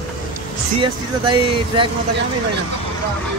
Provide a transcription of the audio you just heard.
CST त दाइ ट्र्याकमा त कामै छैन।